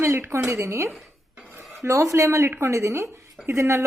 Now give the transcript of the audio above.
ಮೇಲೆ ಇಟ್ಕೊಂಡಿದ್ದೀನಿ, ಲೋ ಫ್ಲೇಮಲ್ಲಿ ಇಟ್ಕೊಂಡಿದ್ದೀನಿ. ಇದನ್ನು.